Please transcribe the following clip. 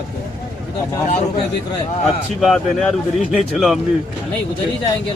उधर 400 रुपये बिक रहा है। अच्छी बात है ना यार, उधर ही ले चलो हम भी। नहीं, उधर ही जाएंगे।